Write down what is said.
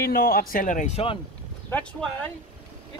No acceleration. That's why.